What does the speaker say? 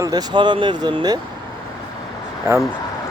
সরানোর জন্যে এখন।